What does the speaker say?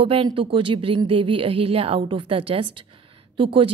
And Tukoji bring Devi Ahilya out of the chest. Tukoji